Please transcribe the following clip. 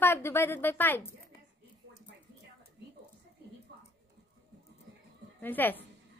5 divided by 5. Princess.